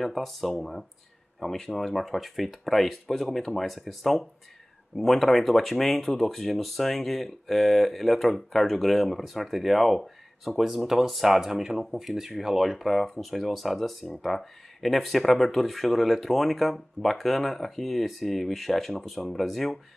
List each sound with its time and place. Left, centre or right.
0.0 s speech: centre